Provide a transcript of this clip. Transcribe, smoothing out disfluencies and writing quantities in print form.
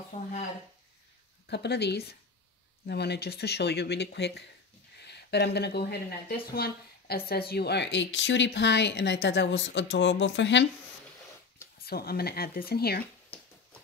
Also had a couple of these. I wanted just to show you really quick. But I'm going to go ahead and add this one. It says you are a cutie pie, and I thought that was adorable for him. So I'm going to add this in here.